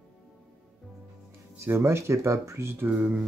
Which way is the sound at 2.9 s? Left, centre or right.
Right.